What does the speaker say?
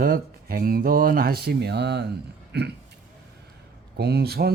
횡돈하시면 공손.